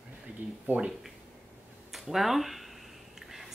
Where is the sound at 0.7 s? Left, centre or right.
Right.